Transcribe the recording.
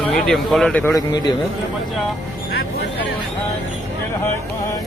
Medium quality, થોડીક medium હે.